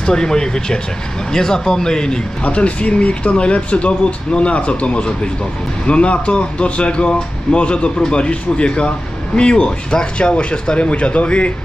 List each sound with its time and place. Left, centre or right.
0.0 s a man's voice: centre
2.4 s speech: left